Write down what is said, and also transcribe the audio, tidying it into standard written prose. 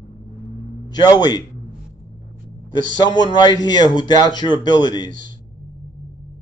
Joey, there's someone right here who doubts your abilities.